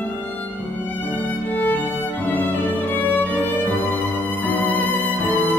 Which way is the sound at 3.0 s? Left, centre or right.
Left.